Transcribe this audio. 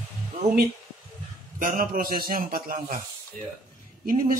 Rumit karena prosesnya 4 langkah. Iya. Ini.